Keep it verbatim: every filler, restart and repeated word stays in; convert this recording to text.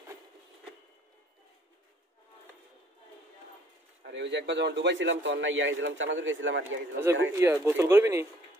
আরে ওই যে একবার যখন ডুবাইছিলাম তখন না ইয়া গেছিলাম, চানাচুর গেছিলাম আর ইয়া গেছিলাম। আচ্ছা, ইয়া গোসল করবি নি?